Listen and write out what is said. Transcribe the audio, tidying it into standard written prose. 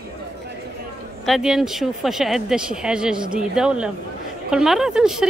غادي نشوف واش عندها شي حاجة جديدة ولا كل مرة تنشري.